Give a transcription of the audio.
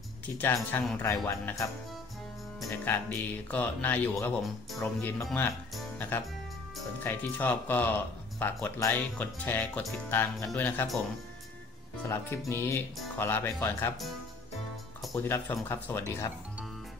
ที่จ้างช่างรายวันนะครับ บรรยากาศดีก็น่าอยู่ครับผมลมเย็นมากๆนะครับส่วนใครที่ชอบก็ฝากกดไลค์กดแชร์กดติดตามกันด้วยนะครับผม สำหรับคลิปนี้ขอลาไปก่อนครับ ขอบคุณที่รับชมครับสวัสดีครับ